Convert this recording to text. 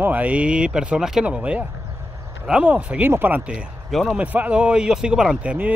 Hay personas que no lo vean. Pero vamos, seguimos para adelante. Yo no me enfado y yo sigo para adelante. A mí.